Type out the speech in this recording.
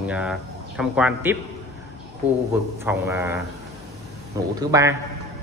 Tham quan tiếp khu vực phòng ngủ thứ ba.